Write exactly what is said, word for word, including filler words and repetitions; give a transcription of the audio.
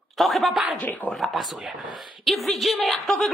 To chyba bardziej, kurwa, pasuje. I widzimy, jak to wygląda.